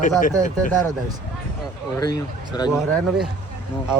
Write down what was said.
Назар, ти де родився? Угринів, У Гринові? Ну. А.